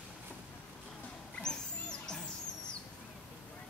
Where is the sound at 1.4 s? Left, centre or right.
Centre.